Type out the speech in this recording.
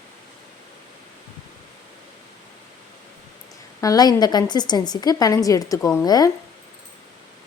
நல்லா இந்த கன்சிஸ்டன்சிக்கு பிணைஞ்சி எடுத்துக்கோங்க.